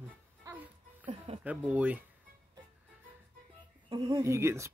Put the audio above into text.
That boy. You getting